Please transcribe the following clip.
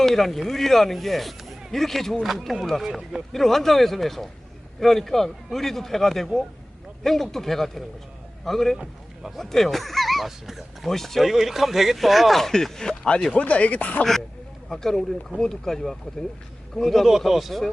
이라는 게 의리라는 게 이렇게 좋은 줄 또 몰랐어요. 이런 환상의 섬에서. 그러니까 의리도 배가 되고 행복도 배가 되는 거죠. 안 그래요? 어때요? 맞습니다. 멋있죠? 야, 이거 이렇게 하면 되겠다. 아니 혼자 얘기 다 하고. 아까는 우리는 금오도까지 왔거든요. 금오도 한번 금오도 갔다 왔어요? 가보셨어요?